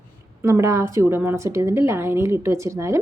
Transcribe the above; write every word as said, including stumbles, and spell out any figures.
നമ്മുടെ ആ സ്യൂഡോമോണസ് ഇതിന്റെ ലായനിയിൽ ഇട്ട് വെച്ചിരുന്നാലും.